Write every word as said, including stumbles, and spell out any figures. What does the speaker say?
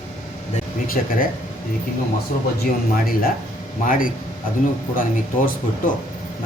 ವೀಕ್ಷಕರೇ, ಇದಕ್ಕಿನ್ನೂ ಮೊಸರು ಬಜ್ಜಿ ಒಂದು ಮಾಡಿಲ್ಲ, ಮಾಡಿ ಅದನ್ನು ಕೂಡ ನಿಮಗೆ ತೋರಿಸ್ಬಿಟ್ಟು.